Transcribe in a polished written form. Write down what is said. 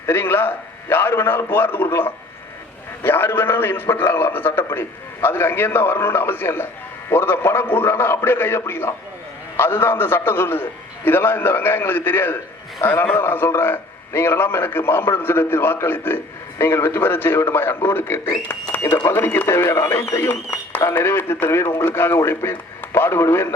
தெரியுங்களா? யார் வேணாலும் புகார் கொடுக்கலாம், யார் வேணாலும் இன்ஸ்பெக்டர் ஆகலாம் அந்த சட்டப்படி. அதுக்கு அங்கேயும் தான் வரணும்னு அவசியம் இல்லை. ஒருத்தர் பணம் கொடுக்குறான்னா அப்படியே கையில பிடிக்கலாம். அதுதான் அந்த சட்டம் சொல்லுது. இதெல்லாம் இந்த வெங்காயங்களுக்கு தெரியாது. அதனாலதான் நான் சொல்றேன், நீங்கள் எல்லாம் எனக்கு மாம்பழம் சின்னத்தில் வாக்களித்து நீங்கள் வெற்றி பெற செய்ய வேண்டுமாய் அன்போடு கேட்டு இந்த பகுதிக்கு தேவையான அனைத்தையும் நான் நிறைவேற்றி தருவேன். உங்களுக்காக உழைப்பேன், பாடுபடுவேன்.